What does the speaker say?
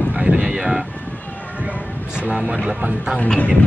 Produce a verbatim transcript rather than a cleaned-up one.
Akhirnya ya selama delapan tahun mungkin.